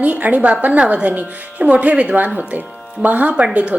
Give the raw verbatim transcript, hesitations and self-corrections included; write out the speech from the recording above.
आणि बापन्ना अवधानी हे मोठे विद्वान होते, महापंडित होते.